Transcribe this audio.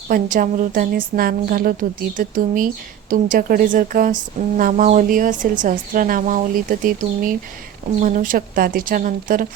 पंचामृताने स्नान घालत होती. तर तुम्ही तुमच्याकडे जर का नामावली असेल, सहस्त्रनामावली, तर ते तुम्ही म्हणू शकता. त्याच्यानंतर.